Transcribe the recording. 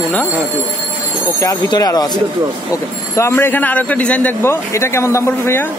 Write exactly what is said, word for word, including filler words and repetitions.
না? হ্যাঁ। ওকে, আর ভিতরে আরো আছে। ওকে, তো আমরা এখানে আরো একটা ডিজাইন দেখবো, এটা কেমন দাম পড়বে ভাইয়া?